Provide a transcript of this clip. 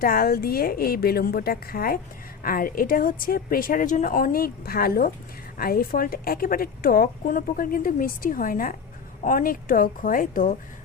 ডাল দিয়ে এই বেলম্বটা খায়। আর এটা হচ্ছে প্রেশারের জন্য অনেক ভালো। আর এই ফলটা একেবারে টক, কোনো প্রকার কিন্তু মিষ্টি হয় না, অনেক টক হয়। তো।